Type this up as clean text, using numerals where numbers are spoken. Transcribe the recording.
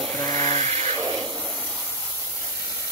Otra.